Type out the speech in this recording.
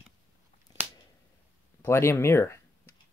Palladium Mirror.